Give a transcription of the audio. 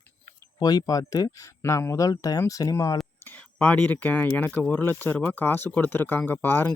போய் பார்த்து, நான் முதல் டைம் சினிமாவில் பாடியிருக்கேன், எனக்கு 1 லட்ச ரூபா காசு கொடுத்துருக்காங்க பாருங்க.